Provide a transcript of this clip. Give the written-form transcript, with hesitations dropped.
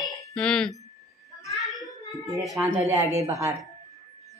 ये सांतले आ गए बाहर।